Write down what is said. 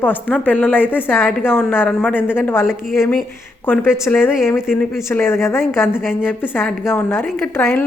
వస్తున్నాం. పిల్లలు అయితే సాడ్గా ఉన్నారనమాట, ఎందుకంటే వాళ్ళకి ఏమీ కొనిపించలేదు, ఏమీ తినిపించలేదు కదా, ఇంకా అందుకని చెప్పి సాడ్గా ఉన్నారు. ఇంకా ట్రైన్లో.